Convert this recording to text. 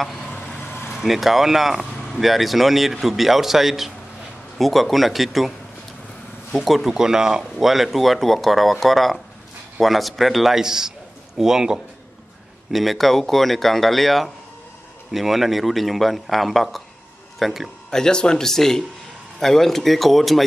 Nikaona there is no need to be outside. Huko hakuna kitu. Huko tuko na wale tu watu wakora wakora wana spread lies, uongo. Nimekaa huko nikaangalia, nimeona nirudi nyumbani. I am back. Thank you. I just want to say, I want to echo what my